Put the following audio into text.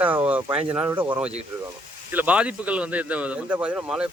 15 நாள் விட உரம் வச்சுக்கிட்டு இருக்கணும். சில பாதிப்புகள் வந்து எந்த விதமான? எந்த பார்த்தீங்கன்னா மழை.